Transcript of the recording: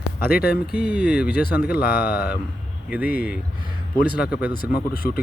అదే టైంకి విజయశాంతికి ఇది పోలీసు లాకప్ ఏదో సినిమా కూడా షూటింగ్.